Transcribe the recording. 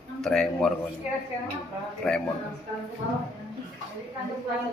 Tremor kon. Tremor.